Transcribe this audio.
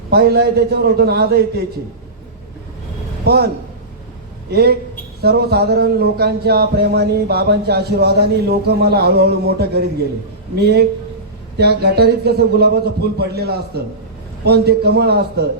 पहिलाही त्याच्यावर होतो आणि आजही त्याची. पण एक सर्वसाधारण लोकांच्या प्रेमाने, बाबांच्या आशीर्वादाने लोक मला हळूहळू मोठं करीत गेले. मी एक त्या गटारीत कसं गुलाबाचं फूल पडलेलं असतं, पण ते कमळ असतं.